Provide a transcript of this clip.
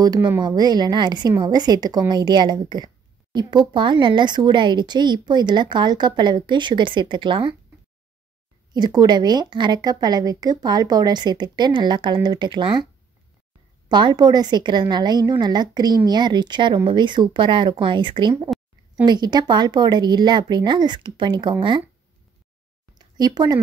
கோதுமை மாவு இல்லைன்னா அரிசி மாவு சேர்த்துக்கோங்க இதே அளவுக்கு. இப்போது பால் நல்லா சூடாயிடுச்சு. இப்போது இதில் 1/4 கப் அளவுக்கு சுகர் சேர்த்துக்கலாம். இது கூடவே 1/2 கப் அளவுக்கு பால் பவுடர் சேர்த்துக்கிட்டு நல்லா கலந்து விட்டுக்கலாம். பால் பவுடர் சேர்க்குறதுனால இன்னும் நல்லா க்ரீமியாக ரிச்சாக ரொம்பவே சூப்பராக இருக்கும் ஐஸ்கிரீம். உங்கள்கிட்ட பால் பவுடர் இல்லை அப்படின்னா அதை ஸ்கிப் பண்ணிக்கோங்க. இப்போ நம்ம